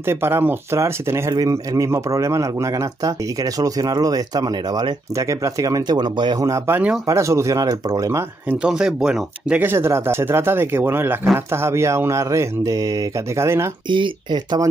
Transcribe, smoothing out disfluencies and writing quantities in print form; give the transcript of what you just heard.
Para mostrar si tenéis el mismo problema en alguna canasta y queréis solucionarlo de esta manera, ¿vale? Ya que prácticamente, bueno, pues es un apaño para solucionar el problema. Entonces, bueno, ¿de qué se trata? Se trata de que, bueno, en las canastas había una red de cadena y estaban